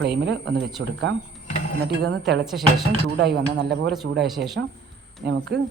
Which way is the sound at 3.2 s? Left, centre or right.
Right.